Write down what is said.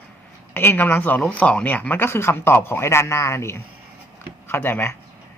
ไอ n กำลังสองลบสองเนี่ย มันก็คือคำตอบของไอ้ด้านหน้านั่นเอง เข้าใจไหม?